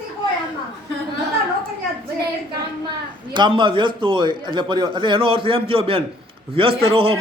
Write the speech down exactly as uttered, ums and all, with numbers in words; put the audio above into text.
કોઈ આમાં બધા નોકરિયાત છે. કામમાં કામમાં વ્યસ્ત હોય એટલે પરિવાર, એટલે એનો અર્થ એમ થયો બેન, વ્યસ્ત રહો.